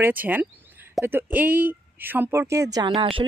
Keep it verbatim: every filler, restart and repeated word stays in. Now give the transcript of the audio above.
করেছেন, তো এই সম্পর্কে জানা আসলে।